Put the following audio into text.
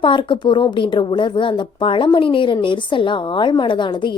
பார்க்க போறோம் அப்படின்ற உணர்வு அந்த பல மணி நேர நெரிசல்ல ஆழ்மனதானது.